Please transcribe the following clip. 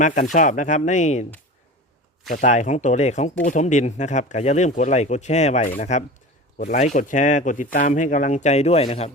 มักกันชอบนะครับ ใน สไตล์ของตัวเลขของปูถมดินนะครับก็อย่าลืมกดไลค์กดแชร์ไว้นะครับ กดไลค์กดแชร์กดติดตามให้กำลังใจด้วยนะครับ